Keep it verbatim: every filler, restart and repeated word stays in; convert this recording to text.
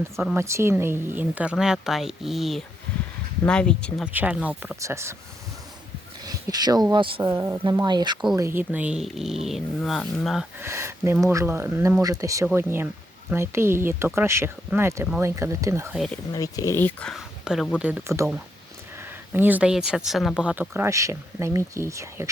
Інформаційний, інтернета і навіть навчального процесу. Якщо у вас е, немає школи гідної і на, на, не, можла, не можете сьогодні знайти її, то краще, знаєте, маленька дитина хай навіть рік перебуде вдома. Мені здається, це набагато краще. Найміть їй, якщо.